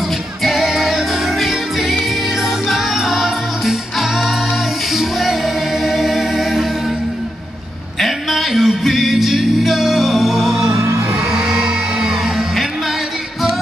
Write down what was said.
Every beat of my heart, I swear. Am I original? Am I the